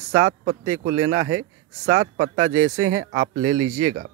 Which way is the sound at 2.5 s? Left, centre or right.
Right.